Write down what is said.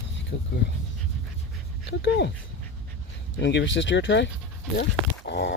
Good girl. Good girl. You want to give your sister a try? Yeah.